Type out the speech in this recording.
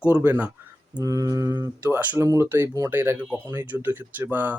করবে না। তো আসলে মূলত এই বোমাটা এর আগে কখনোই যুদ্ধক্ষেত্রে বা